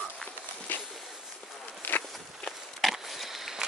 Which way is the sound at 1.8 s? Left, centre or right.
Left.